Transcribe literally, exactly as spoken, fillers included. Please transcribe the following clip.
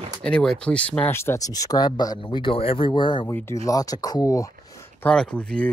Anyway, please smash that subscribe button. We go everywhere and we do lots of cool product reviews.